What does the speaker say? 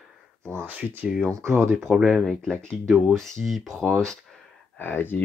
Bon, ensuite, il y a eu encore des problèmes avec la clique de Rossi, Prost. Il y a